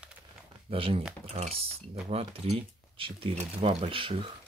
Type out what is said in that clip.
Даже нет. Раз, два, три, четыре. Два больших.